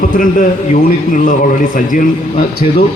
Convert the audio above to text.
32 യൂണിറ്റിനുള്ള already സജ്ജീകരണം ചെയ്തു.